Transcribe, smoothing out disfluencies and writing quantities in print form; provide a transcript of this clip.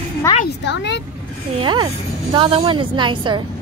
Nice, don't it? Yes. The other one is nicer.